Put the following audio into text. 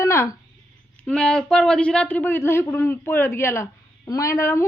ना. मी परवा दिवशी रात्री बघितलं, इकडून पळत गेला मैंदाळा.